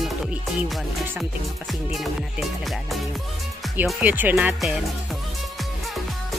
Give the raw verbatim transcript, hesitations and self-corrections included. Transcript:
To iiwan or something, no? Kasi hindi naman natin talaga alam yung, yung future natin. So,